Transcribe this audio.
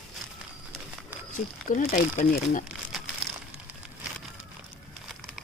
சிக்குன்னு tight பண்ணிடுங்க.